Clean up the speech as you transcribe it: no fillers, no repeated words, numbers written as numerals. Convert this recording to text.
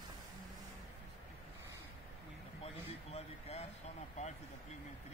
Pode vir pro lado de cá, só na parte da pliometria.